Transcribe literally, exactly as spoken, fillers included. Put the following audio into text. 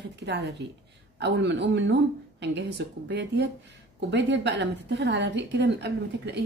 كده على الريق. أول ما نقوم من النوم هنجهز الكوباية ديت. الكوباية ديت بقى لما تتاخد على الريق كده من قبل ما تاكل اي.